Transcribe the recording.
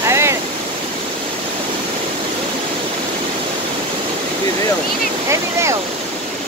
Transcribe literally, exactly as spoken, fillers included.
A ver. Video. Es video.